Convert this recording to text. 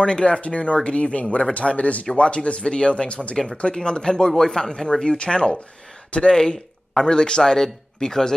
Morning, good afternoon, or good evening, whatever time it is that you're watching this video. Thanks once again for clicking on the Penboy Roy Fountain Pen Review channel. Today, I'm really excited because,